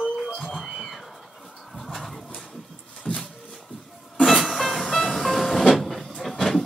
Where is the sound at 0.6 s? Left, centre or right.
Centre.